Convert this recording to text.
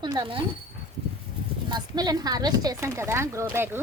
కుందాము. Musk melon harvest చేసాం కదా grow bag.